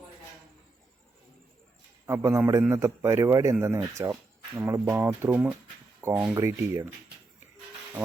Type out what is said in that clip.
അപ്പോൾ നമ്മുടെ ഇന്നത്തെ പരിപാടി എന്താണെന്ന് വെച്ചാൽ നമ്മൾ ബാത്റൂം കോൺക്രീറ്റ് ചെയ്യണം.